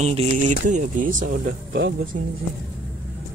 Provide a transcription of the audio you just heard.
Di itu ya bisa, udah bagus ini sih.